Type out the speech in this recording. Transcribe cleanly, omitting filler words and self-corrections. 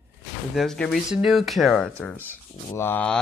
There's gonna be some new characters.